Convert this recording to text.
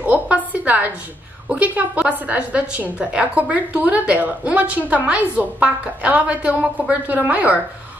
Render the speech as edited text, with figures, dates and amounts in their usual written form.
Opacidade. O que que é a opacidade da tinta? É a cobertura dela. Uma tinta mais opaca, ela vai ter uma cobertura maior.